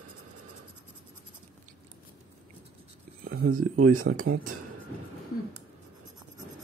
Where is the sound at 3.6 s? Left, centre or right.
Right.